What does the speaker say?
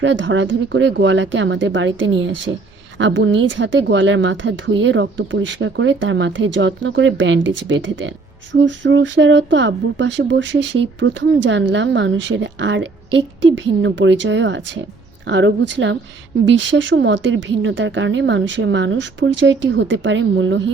ধরাধরি করে গোয়ালাকে আমাদের বাড়িতে নিয়ে আসে। আব্বু নিজ হাতে গোয়ালার মাথা ধুয়ে রক্ত পরিষ্কার করে তার মাথায় যত্ন করে ব্যান্ডেজ বেঁধে দেন। শুশ্রূষারত আব্বুর পাশে বসে সেই প্রথম জানলাম মানুষের আর একটি ভিন্ন পরিচয়ও আছে। আরও বুঝলাম বিশ্বাস ও মতের ভিন্নতার কারণে মানুষের মানুষ পরিচয়টি হতে পারে মূল্যহীন।